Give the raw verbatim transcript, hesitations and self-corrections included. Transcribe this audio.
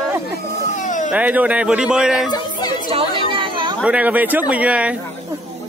Đây, đội này vừa đi bơi đây. Đội này còn về trước mình này.